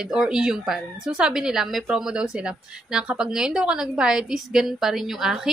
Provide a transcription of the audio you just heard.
Or iyon pa rin. So, sabi nila, may promo daw sila na kapag ngayon daw ako nagbayad is ganun pa rin yung aking